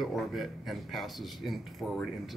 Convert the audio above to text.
orbit and passes forward into